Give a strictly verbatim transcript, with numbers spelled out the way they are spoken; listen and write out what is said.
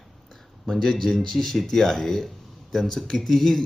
म्हणजे ज्यांची शेती आहे त्यांचं कितीही.